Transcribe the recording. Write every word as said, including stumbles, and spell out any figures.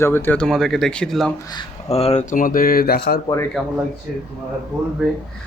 যাবতীয় তোমাদেরকে দেখিয়ে দিলাম। আর তোমাদের দেখার পরে কেমন লাগছে তোমরা বলবে।